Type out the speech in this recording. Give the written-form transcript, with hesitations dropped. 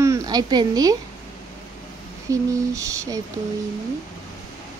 అయిపోయింది, ఫినిష్ అయిపోయింది.